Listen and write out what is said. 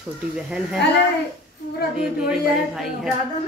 छोटी बहन है, और ये मेरे बड़े भाई हैं।